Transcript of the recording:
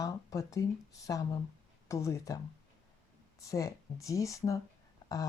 По тим самим плитам. Це дійсно.